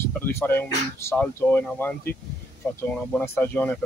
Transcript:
Spero di fare un salto in avanti, ho fatto una buona stagione.